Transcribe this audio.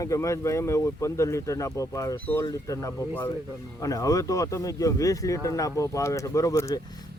કે મહેશભાઈ, એમાં એવું 15 લીટરના પંપ આવે, 16 લીટરના પંપ આવે અને હવે તો તમે કહો 20 લીટરના પંપ આવે છે, બરોબર છે.